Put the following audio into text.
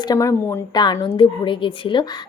আমার মনটা আনন্দে ভরে গেছিলো।